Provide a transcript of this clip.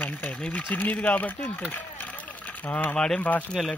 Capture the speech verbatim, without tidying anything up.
అంతే. ఇది చిన్నది కాబట్టి ఇంత. వాడేం ఫాస్ట్గా వెళ్ళాడు.